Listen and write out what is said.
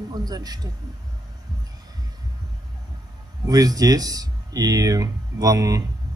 In unseren Städten. Вы здесь, и вам